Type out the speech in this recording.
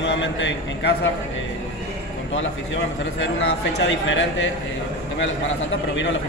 Nuevamente en casa, con toda la afición, a pesar de ser una fecha diferente, el tema de la Semana Santa, pero vino la